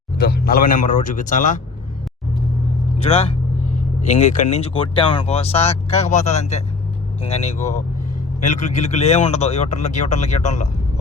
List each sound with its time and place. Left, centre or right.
0.2 s speech: left
3.0 s speech: centre